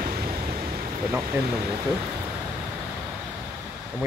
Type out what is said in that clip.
But not in the water. And we